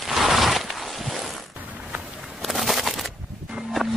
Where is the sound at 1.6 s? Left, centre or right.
Right.